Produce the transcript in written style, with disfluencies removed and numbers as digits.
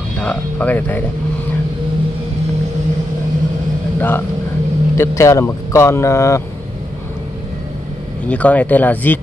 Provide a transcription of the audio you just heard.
Đó, có thể thấy đấy. Đó. Tiếp theo là một con, hình như con này tên là.